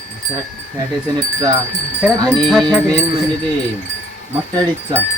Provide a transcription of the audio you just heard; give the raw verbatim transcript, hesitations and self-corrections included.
Fat fat S N एफचा सगळ्यात main fat- आणि main म्हणजे ते मस्टर्डीचा.